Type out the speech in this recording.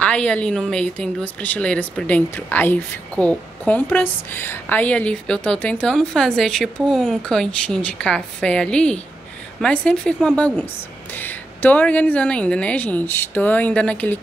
Aí ali no meio tem duas prateleiras por dentro, aí ficou compras. Aí ali eu tô tentando fazer tipo um cantinho de café ali, mas sempre fica uma bagunça. Tô organizando ainda, né, gente? Tô ainda naquele